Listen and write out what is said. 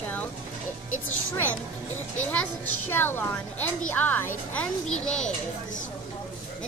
It's a shrimp. It has its shell on, and the eyes, and the legs. And